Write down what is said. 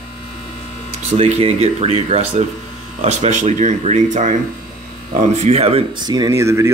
So they can get pretty aggressive, especially during breeding time. If you haven't seen any of the videos